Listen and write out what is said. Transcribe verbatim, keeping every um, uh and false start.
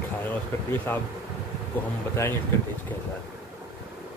खाएं और इसका टेस्ट आपको हम बताएंगे इसका टेस्ट कैसा है।